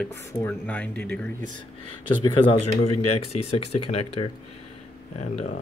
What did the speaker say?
Like 490 degrees, just because I was removing the XT60 connector, and